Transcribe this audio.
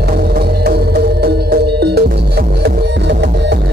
(no speech)